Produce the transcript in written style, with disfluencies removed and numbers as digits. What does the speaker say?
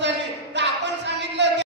झाली तर आपण सांगितलं.